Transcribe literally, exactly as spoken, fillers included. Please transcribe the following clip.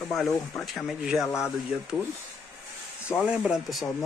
Trabalhou praticamente gelado o dia todo. Só lembrando, pessoal,